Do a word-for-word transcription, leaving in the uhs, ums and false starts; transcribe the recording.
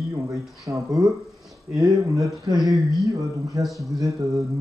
On va y toucher un peu. Et on a toute la G U I, donc là si vous êtes